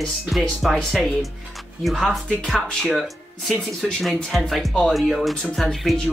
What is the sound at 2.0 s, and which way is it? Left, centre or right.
Speech, centre.